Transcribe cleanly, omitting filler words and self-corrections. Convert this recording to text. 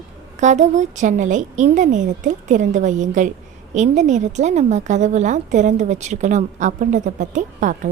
கதவு ஜன்னலை இந்த நேரத்தில் திறந்து வையுங்கள். எந்த நேரத்தில் நம்ம கதவுலாம் திறந்து வச்சிருக்கணும் அப்படின்றத பற்றி பார்க்கலாம்.